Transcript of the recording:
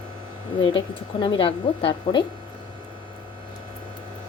এবার এটা কিছুক্ষণ আমি রাখবো, তারপরে।